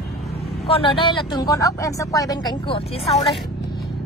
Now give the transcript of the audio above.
Còn ở đây là từng con ốc, em sẽ quay bên cánh cửa phía sau đây.